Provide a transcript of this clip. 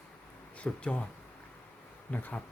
สุดยอด นะครับ